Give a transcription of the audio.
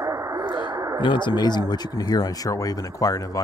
You know, it's amazing what you can hear on shortwave in a quiet environment.